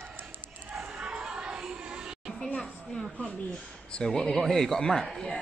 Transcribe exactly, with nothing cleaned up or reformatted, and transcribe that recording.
I think that's, no, it can't be it. So what we've got here, you've got a map.